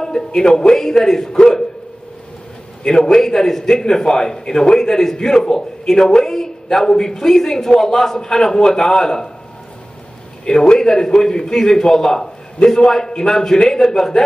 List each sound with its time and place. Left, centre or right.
0.0 s a man's voice: centre
2.8 s a man's voice: centre
10.4 s a man's voice: centre